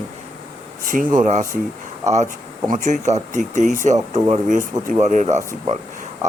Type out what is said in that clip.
সিংহ রাশি, আজ 5ই কার্তিক 23শে অক্টোবর বৃহস্পতিবারের রাশিফল।